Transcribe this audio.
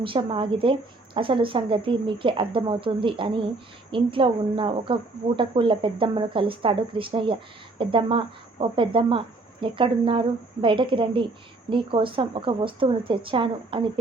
నిమిషం ఆగితే అసలు సంగతి మీకే అర్థమవుతుంది అని ఇంట్లో ఉన్న ఒక పూటకూళ్ళ పెద్దమ్మను కలుస్తాడు కృష్ణయ్య. పెద్దమ్మ, ఓ పెద్దమ్మ, ఎక్కడున్నారు? బయటకి రండి, నీకోసం ఒక వస్తువును తెచ్చాను అని.